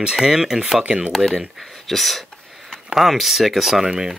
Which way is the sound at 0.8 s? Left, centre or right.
Right.